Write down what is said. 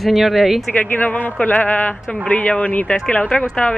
señor de ahí. Así que aquí nos vamos con la sombrilla bonita. Es que la otra costaba